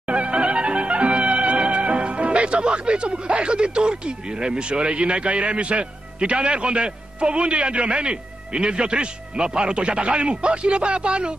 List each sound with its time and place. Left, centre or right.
0.1 s music: right
4.4 s a man's voice: right